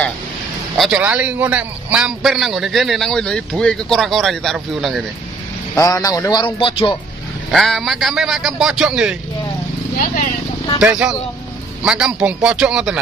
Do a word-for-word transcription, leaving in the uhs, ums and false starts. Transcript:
Ojo lali engko nek mampir nang nggone kene, nang ngene ibu iki kora-kora kita review nang kene. Ah, nang nggone warung pojok. Ah, makame makam pojok nggih. Ya, Desa makam Bong Pojok ngoten.